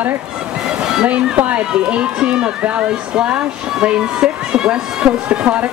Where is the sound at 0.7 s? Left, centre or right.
Centre.